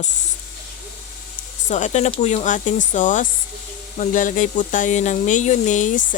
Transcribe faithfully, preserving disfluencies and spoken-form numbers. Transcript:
So, ito na po yung ating sauce. Maglalagay po tayo ng mayonnaise.